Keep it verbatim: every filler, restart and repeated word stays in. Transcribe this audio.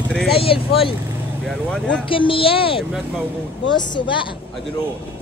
زي الفل. بألوانها وبكميات. كميات موجودة. بصوا بقى. ادي لون.